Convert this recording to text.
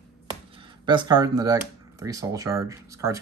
Best card in the deck, 3 Soul Charge. This card's